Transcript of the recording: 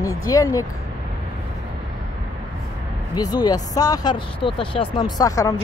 Понедельник. Везу я сахар, что-то сейчас нам с сахаром.